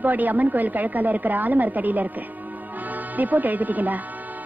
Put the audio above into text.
பாடி அம்மன் கோயில் கிழக்கால இருக்கிற ஆலமரத்தடியில இருக்கு. ரிப்போர்ட் எழுதிட்டீங்களா?